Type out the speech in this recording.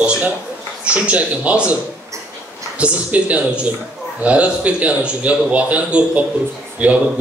Boshqa shunchaki hozir qiziqib ketgani uchun, g'ayrat qilib ketgani uchun yo bir voqeani ko'rib qolib turib, yo bir.